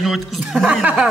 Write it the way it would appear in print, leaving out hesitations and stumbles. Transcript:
Өткізіп.